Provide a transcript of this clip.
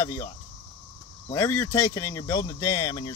Whenever you're taking and you're building a dam and you're